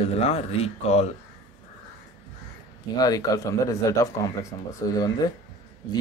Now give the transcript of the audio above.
எழுதலாம்? ரீகால், ஓகேங்களா? Recall from the result of complex number. So இது வந்து.